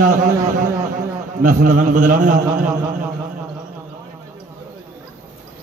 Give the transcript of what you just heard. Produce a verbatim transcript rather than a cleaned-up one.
महफिल रंग बदलाना।